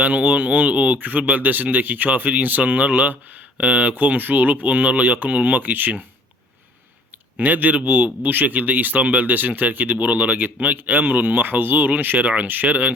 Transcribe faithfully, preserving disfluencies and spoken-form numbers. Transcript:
Yani o, o, o küfür beldesindeki kafir insanlarla e, komşu olup onlarla yakın olmak için. Nedir bu? Bu şekilde İslam beldesini terk edip oralara gitmek? Emrun mahzurun şer'an. Şer'en.